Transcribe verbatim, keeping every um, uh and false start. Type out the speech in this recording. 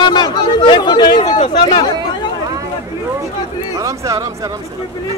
एक फोटो एक photo sir ma'am. आराम से आराम से आराम से।